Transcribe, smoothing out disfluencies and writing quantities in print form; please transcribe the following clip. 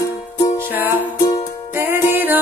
Shout, let it.